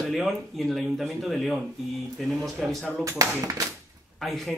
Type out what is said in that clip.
De León y en el Ayuntamiento de León, y tenemos que avisarlo porque hay gente.